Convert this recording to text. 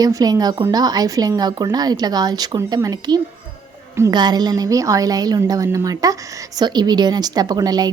Flame కాకుండా high flame కాకుండా ఇట్లా కాల్చుకుంటే మనకి గారెలు అనేవి ఆయిల్ ఆయిల్ ఉండవన్నమాట. సో ఈ వీడియో నచ్చి తప్పకుండా లైక్.